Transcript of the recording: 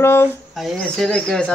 Ahí decirle que.